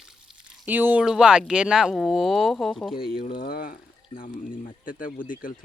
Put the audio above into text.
ಇವಳು ಭಾಗ್ಯನ, ಓಹೋ. ಇವಳು ನಮ್ಮ ನಿಮ್ಮ ಅತ್ತೆ ಬುದ್ಧಿ ಕಲ್ತು.